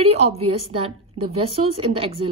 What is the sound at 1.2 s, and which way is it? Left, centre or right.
Speech, right.